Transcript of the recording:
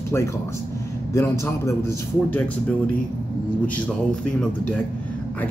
Play cost. Then on top of that, with its 4 decks ability, which is the whole theme of the deck, I